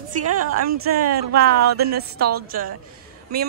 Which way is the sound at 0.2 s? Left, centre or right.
Right.